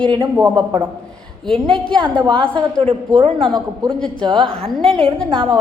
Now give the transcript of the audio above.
உயிரினும் ஓம்பப்படும். என்னைக்கு அந்த வாசகத்துடைய பொருள் நமக்கு புரிஞ்சிச்சோ அன்னையிலிருந்து நாம்.